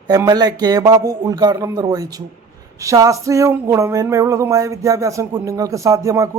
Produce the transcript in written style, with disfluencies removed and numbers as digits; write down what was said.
MLA K Babu ഉദ്ഘാടനം നിർവഹിച്ചു. ശാസ്ത്രീയവും ഗുണമേന്മയുള്ളതുമായ വിദ്യാഭ്യാസം കുഞ്ഞുങ്ങൾക്ക് സാധ്യമാക്കുക.